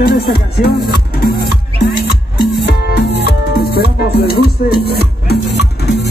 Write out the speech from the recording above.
Esta canción. Esperamos les guste.